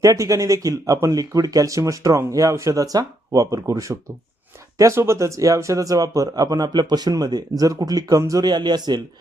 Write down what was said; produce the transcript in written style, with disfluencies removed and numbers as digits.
त्या ठिकाणी देखील आपण liquid calcium strong या औषधाचा वापर करू शकतो. त्यासोबतच या औषधाचा वापर आपण आपल्या पशूंमध्ये जर कुठली कमजोरी आली असेल.